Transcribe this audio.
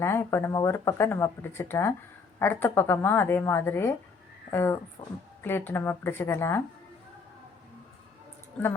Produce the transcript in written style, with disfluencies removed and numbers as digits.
இப்போ நம்ம ஒரு பக்கம் நம்ம பிடிச்சிட்டோம். அடுத்த பக்கமாக அதே மாதிரி ப்ளீட் நம்ம பிடிச்சிக்கலாம். இந்த.